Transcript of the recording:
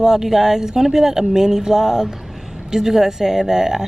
Vlog, you guys. It's going to be like a mini vlog, just because I said that I